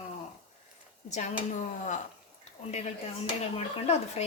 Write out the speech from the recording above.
ಜಾಮೂನು ಉಂಡೆಗಳು ಮಾಡ್ಕೊಂಡು ಅದು ಫ್ರೈ.